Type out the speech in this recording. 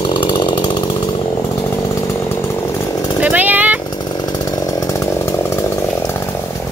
Bye-bye ya.